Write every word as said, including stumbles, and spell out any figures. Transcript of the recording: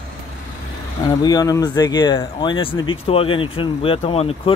Mana bu yonimizdagi oynasini bekitib olgani uchun bu tomonni.